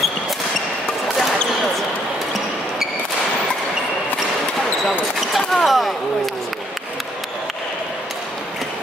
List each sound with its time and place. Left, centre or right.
5.5 s basketball bounce: centre